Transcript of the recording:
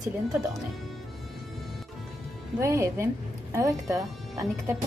Cilin të doni. Dhe e hedhim edhe këtë, tani këtë.